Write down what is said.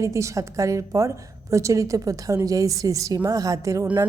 রীতি সৎকারের পর প্রচলিত প্রথা অনুযায়ী শ্রী শ্রীমা হাতের অন্যান্য।